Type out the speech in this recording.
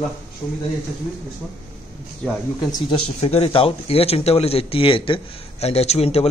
Show me the HHV, this one. Yeah, you can see, just figure it out. AH interval is 88 and HV interval